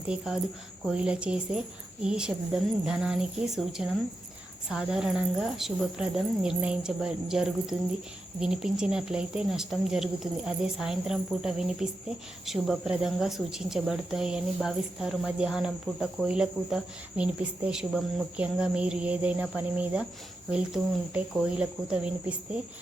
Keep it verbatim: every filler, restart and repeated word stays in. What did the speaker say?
అంతేకాదు, కోయిల చేసే ఈ శబ్దం ధనానికి సూచనం. సాధారణంగా శుభప్రదం నిర్ణయించబ జరుగుతుంది. వినిపించినట్లయితే నష్టం జరుగుతుంది. అదే సాయంత్రం పూట వినిపిస్తే శుభప్రదంగా సూచించబడతాయని భావిస్తారు. మధ్యాహ్నం పూట కోయిల కూత వినిపిస్తే శుభం. ముఖ్యంగా మీరు ఏదైనా పని మీద వెళ్తూ ఉంటే కోయిల కూత వినిపిస్తే.